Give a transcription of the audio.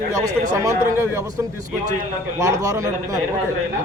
వ్యవస్థకు సమాంతరంగా వ్యవస్థను తీసుకొచ్చి వాళ్ళ ద్వారా నడుపుతున్నారు. ఓకే.